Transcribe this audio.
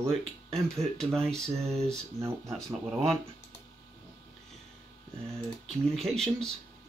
Look, input devices, no, that's not what I want. Communications.